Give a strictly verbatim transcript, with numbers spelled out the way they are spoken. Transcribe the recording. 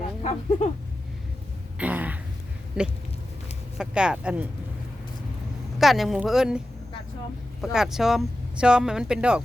อ่า นี่ ผักกาดอัน ผักกาดอย่างหมูเขาเอิ้นนี่ กาดชม ผักกาดชอมชอมมันเป็นดอก